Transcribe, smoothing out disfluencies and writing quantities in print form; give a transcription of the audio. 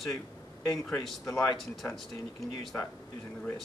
To increase the light intensity, and you can use that using the rear.